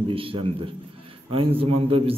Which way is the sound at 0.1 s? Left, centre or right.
Right.